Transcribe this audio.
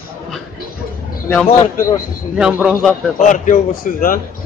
Foarte roșu sunt. Ne-am bronzat pe Foarte obosit, da?